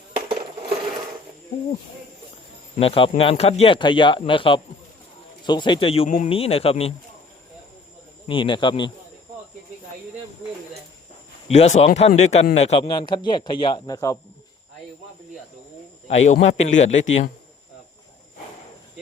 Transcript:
นะครับ งานคัดแยกขยะนะครับ สงสัยจะอยู่มุมนี้นะครับนี่ นี่นะครับนี่ เหลือสองท่านด้วยกันนะครับ งานคัดแยกขยะนะครับ ไอออกมาเป็นเลือดดู ไอออกมาเป็นเลือดเลยเตียง